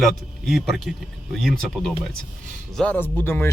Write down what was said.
І паркетник. Їм це подобається. Зараз будемо.